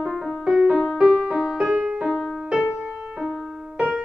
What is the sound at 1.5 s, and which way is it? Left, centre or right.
Music, centre.